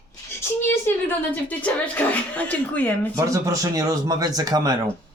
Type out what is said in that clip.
Śmiesznie wyglądacie w tych czapeczkach. No, dziękujemy ci. Bardzo proszę nie rozmawiać za kamerą.